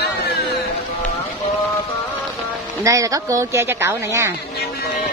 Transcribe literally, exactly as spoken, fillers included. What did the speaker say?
Đây là có cô che cho cậu này nha.